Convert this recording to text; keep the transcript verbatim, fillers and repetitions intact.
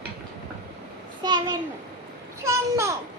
Seven. Seven.